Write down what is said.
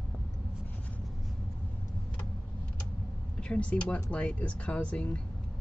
I'm trying to see what light is causing.